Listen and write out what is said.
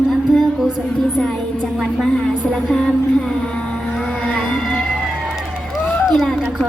อำเภอโกสุมพิสัย จังหวัดมหาสารคามค่ะ อีหลาก็ขอ